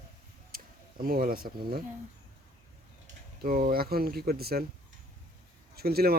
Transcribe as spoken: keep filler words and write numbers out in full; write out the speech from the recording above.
আম্মু ভালো আছে আপনার না? হ্যাঁ। তো এখন কি করতেছেন? শুনছিলাম।